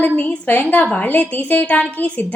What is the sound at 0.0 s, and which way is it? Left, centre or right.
A woman's voice, left.